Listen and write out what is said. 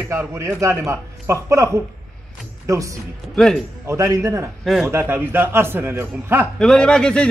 کار ګورې ظالمه، په خپله خو دوسي دي. ولې؟ او دا لینده نه او دا تعویذ دا هر څه نه لرم. ښه. ولې ما کې څه؟